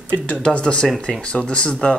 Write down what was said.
It does the same thing. So this is the